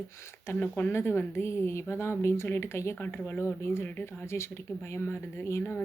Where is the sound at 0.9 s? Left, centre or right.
Left.